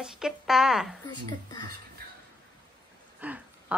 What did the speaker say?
맛있겠다. 맛있겠다.